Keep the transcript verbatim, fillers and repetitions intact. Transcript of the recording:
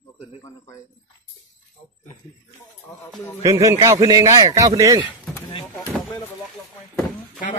เอาขึ้นไปก่อนค่อย ขึ้นขึ้นก้าวขึ้นเองได้ก้าวขึ้นเอง ออกเลยแล้วก็ล็อกล็อกไว้